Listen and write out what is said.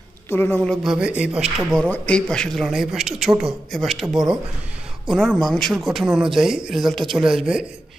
তুলনামূলকভাবে এই পাশটা বড়, এই পাশের তুলনায় এই পাশটা ছোট, এই পাশটা বড়। ওনার মাংসের গঠন অনুযায়ী রেজাল্টটা চলে আসবে।